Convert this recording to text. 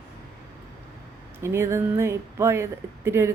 ഇനി ഇതൊന്ന് ഇപ്പോൾ ഇത്തിരി ഒരു